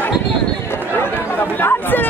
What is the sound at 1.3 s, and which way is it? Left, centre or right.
Speech, left.